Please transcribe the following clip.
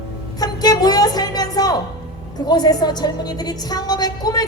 함께 모여 살면서 그곳에서 젊은이들이 창업의 꿈을.